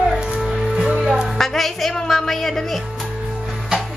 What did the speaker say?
Pag-hi sa imong mama ya, dali.